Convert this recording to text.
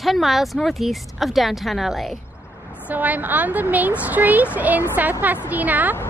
10 miles northeast of downtown LA. So I'm on the main street in South Pasadena.